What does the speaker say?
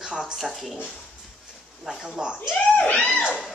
Cocksucking. Like a lot.